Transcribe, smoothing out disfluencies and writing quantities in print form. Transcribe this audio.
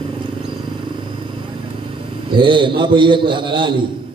Mambo iwekwe hadharani.